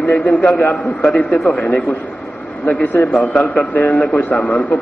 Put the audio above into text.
एक दिन कहा कि आप खरीदते तो है नहीं कुछ, न किसी भावताल करते हैं, न कोई सामान को।